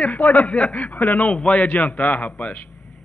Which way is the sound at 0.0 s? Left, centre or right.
Left.